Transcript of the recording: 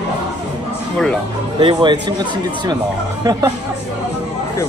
몰라. 네이버에 친구 친기 치면 나와. 그게.